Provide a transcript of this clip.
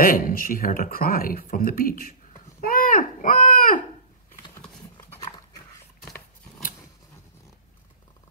Then she heard a cry from the beach. Wah, wah.